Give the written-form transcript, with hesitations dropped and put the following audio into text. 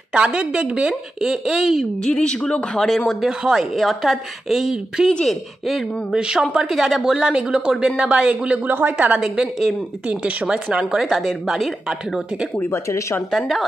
তাদের দেখবেন এই জিনিসগুলো ঘরের মধ্যে হয়, অর্থাৎ এই ফ্রিজের এর সম্পর্কে যা যা বললাম এগুলো করবেন না বা এগুলো হয়, তারা দেখবেন 3টের সময় স্নান করে তাদের বাড়ির 18 থেকে 20 বছরের সন্তানরা।